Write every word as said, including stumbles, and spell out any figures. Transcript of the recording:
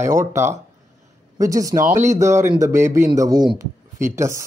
Aorta, which is normally there in the baby in the womb, fetus.